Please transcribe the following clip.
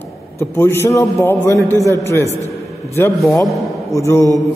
तो position of bob when it is at rest, जब Bob वो जो